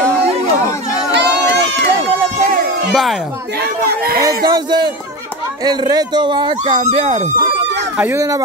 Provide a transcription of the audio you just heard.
Vaya. Entonces, el reto va a cambiar. Ayuden a